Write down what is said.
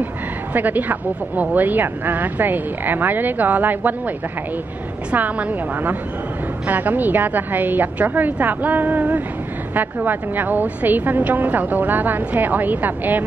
即係嗰啲客戶服務嗰啲人啊，即係買咗呢個啦，one way 就係3蚊咁樣咯。係啦，咁而家就係入咗去閘啦。係啦，佢話仲有4分鐘就到啦班車，我可以搭 M。